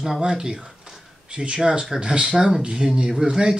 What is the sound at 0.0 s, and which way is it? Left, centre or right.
Speech, centre.